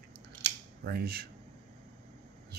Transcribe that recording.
Range is